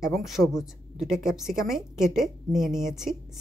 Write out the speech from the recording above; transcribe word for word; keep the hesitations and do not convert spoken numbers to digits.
এবং সবুজ দুটো ক্যাপসিকামেই কেটে নিয়ে নিয়েছি।